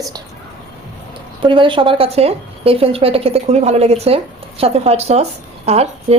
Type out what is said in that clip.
পরিবারের সবার কাছে এই ফ্রেঞ্চ ফ্রাইটা খেতে খুবই ভালো লেগেছে, সাথে হোয়াইট সস আর।